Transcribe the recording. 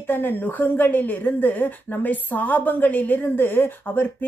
தன நுகங்களிலிருந்து, நம்மை சாபங்களிலிருந்து அவர்.